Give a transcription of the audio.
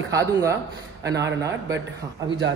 दिखा दूंगा अनार अनार, बट हाँ अभी जा।